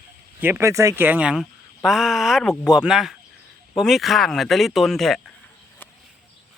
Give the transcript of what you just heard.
เก็บไปใส่แกงหยังปาดบกบวบนะ บ่มีข้างนะตะลิตนแท้